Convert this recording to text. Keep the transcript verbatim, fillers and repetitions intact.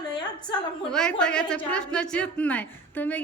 या चला म्हणलं वैतागाचा प्रश्नच येत नाही तुम्ही.